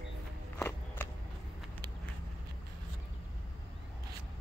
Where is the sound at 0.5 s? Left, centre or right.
Centre.